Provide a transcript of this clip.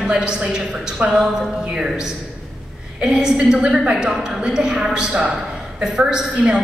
Legislature for 12 years. It has been delivered by Dr. Linda Haverstock, the first female